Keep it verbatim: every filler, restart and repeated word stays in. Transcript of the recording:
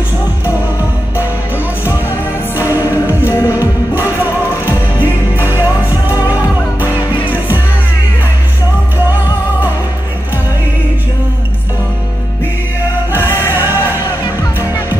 错过，我说的错也都不懂，一定要求，逼着自己还受够。I just wanna be a liar。